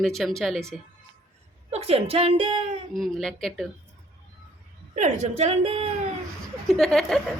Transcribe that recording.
8 చెంచాలు వేసి. ఒక చెంచా అండి. లెక్కెట్టు. 2 చెంచాలండి.